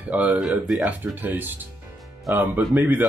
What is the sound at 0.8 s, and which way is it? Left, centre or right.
Speech, right.